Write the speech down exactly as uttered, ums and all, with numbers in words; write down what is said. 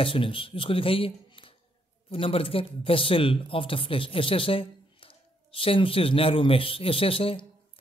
Assonance, इसको दिखाइए। Number vessel of the flesh S S है, senses narrow mesh S S है।